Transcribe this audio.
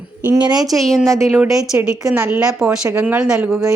ഇങ്ങനെ ചെയ്യുന്നതിലൂടെ ചെടിക്ക് നല്ല പോഷകങ്ങൾ നൽകുകയും.